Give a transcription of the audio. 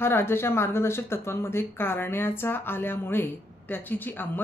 हा राज्याच्या मार्गदर्शक तत्वांमध्ये कारण्याचा आल्यामुळे त्याची जी अंमल.